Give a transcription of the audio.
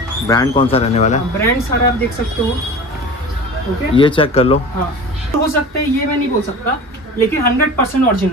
Brand कौन सा रहने वाला है? ब्रांड सारा आप देख सकते हो। ओके, ये चेक कर लो। हाँ, हो सकते हैं, ये मैं नहीं बोल सकता, लेकिन 100% ओरिजिनल।